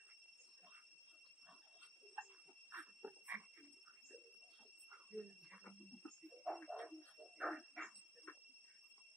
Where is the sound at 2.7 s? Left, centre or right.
Right.